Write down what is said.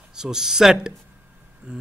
So set.